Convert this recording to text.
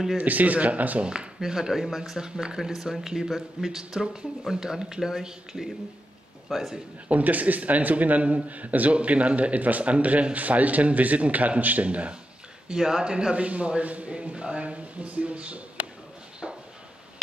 Ich sehe es gerade. Achso. Mir hat auch jemand gesagt, man könnte so einen Kleber mitdrucken und dann gleich kleben. Weiß ich nicht. Und das ist ein sogenannter etwas andere Falten-Visitenkartenständer. Ja, den habe ich mal in einem Museumsshop gekauft.